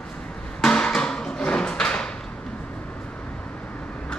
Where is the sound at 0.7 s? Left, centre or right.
Left.